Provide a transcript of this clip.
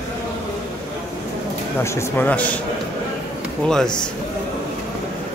Našli smo naš ulaz.